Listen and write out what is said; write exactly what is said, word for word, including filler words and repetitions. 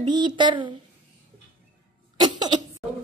भीतर।